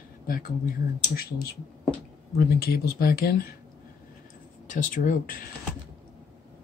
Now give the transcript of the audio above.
Back over here and push those ribbon cables back in. Test her out.